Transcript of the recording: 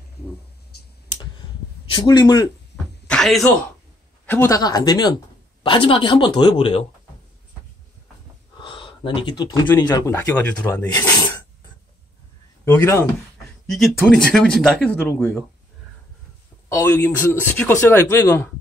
죽을 힘을 다해서 해보다가 안 되면 마지막에 한 번 더 해보래요. 난 이게 또 동전인 줄 알고 낚여가지고 들어왔네. 여기랑 이게 돈인 줄 알고 지금 낚여서 들어온 거예요. 여기 무슨 스피커 쇠가 있고요, 이거.